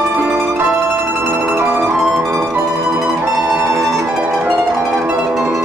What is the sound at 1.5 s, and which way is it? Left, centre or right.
Music, right.